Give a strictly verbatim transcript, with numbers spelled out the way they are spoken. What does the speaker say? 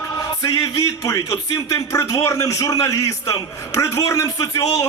Це є відповідь от всім тим придворним журналістам, придворним соціологам.